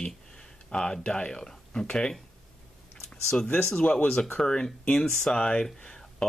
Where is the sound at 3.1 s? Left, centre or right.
Centre.